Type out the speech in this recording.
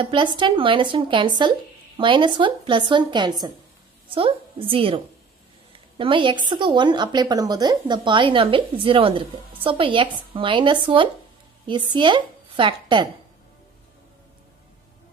Plus 10 minus 10 cancel, minus 1 plus 1 cancel. So 0. நம்ம x க்கு 1 apply பண்ணும்போது இந்த பாலினாமியல் 0 வந்திருக்கு. ஸோ அப்போ x minus 1 is a factor.